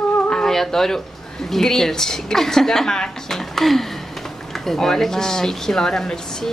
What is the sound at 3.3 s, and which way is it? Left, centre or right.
Speech, centre.